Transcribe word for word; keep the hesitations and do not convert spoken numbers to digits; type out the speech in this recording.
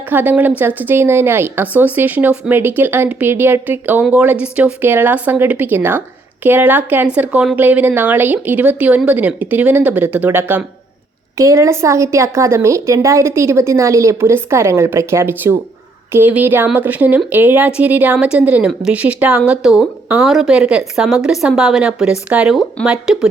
ആഘാതങ്ങളും ചർച്ച ചെയ്യുന്നതിനായി Association of Medical and Paediatric Oncologist of Kerala സംഘടിപ്പിക്കുന്ന കേരള ക്യാൻസർ കോൺക്ലേവിന് നാളെയും ഇരുപത്തിയൊൻപതിനും തിരുവനന്തപുരത്ത് തുടക്കം. കേരള സാഹിത്യ അക്കാദമി രണ്ടായിരത്തി ഇരുപത്തിനാലിലെ പുരസ്കാരങ്ങൾ പ്രഖ്യാപിച്ചു. കെ വി രാമകൃഷ്ണനും ഏഴാച്ചേരി രാമചന്ദ്രനും വിശിഷ്ട അംഗത്വവും ആറു പേർക്ക് സമഗ്ര സംഭാവന പുരസ്കാരവും മറ്റു.